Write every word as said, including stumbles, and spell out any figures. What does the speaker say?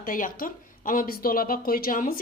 Yakın ama biz dolaba koyacağımız.